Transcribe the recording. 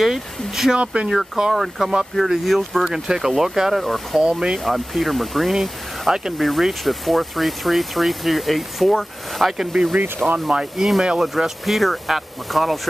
Jump in your car and come up here to Healdsburg and take a look at it, or call me. I'm Peter Magrini. I can be reached at 433-3384. I can be reached on my email address, peter@mcconnellshow.